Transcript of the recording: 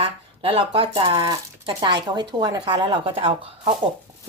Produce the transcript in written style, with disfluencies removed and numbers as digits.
แล้วเราก็จะกระจายเขาให้ทั่วนะคะ แล้วเราก็จะเอาเข้าอบ